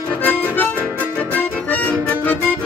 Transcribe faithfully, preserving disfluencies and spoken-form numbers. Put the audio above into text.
(no speech)